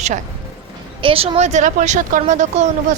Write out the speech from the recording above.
বিষয়। এ সময় জেলা পরিষদ কর্মাধ্যক্ষ অনুভব।